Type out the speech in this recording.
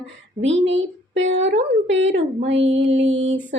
வினை பெரும் பெருமயிலீச.